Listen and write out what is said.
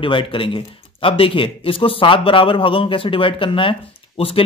Divide करेंगे। अब देखिए इसको 7 बराबर भागों में कैसे डिवाइड करना है, उसके